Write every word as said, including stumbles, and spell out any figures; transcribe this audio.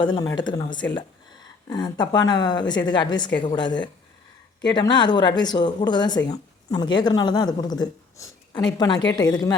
பதில் நம்ம எடுத்துக்கணும் அவசியம் இல்லை. தப்பான விஷயத்துக்கு அட்வைஸ் கேட்கக்கூடாது. கேட்டோம்னா அது ஒரு அட்வைஸ் கொடுக்க தான் செய்யும். நம்ம கேட்குறனால தான் அது கொடுக்குது. ஆனால் இப்போ நான் கேட்டேன் எதுக்குமே.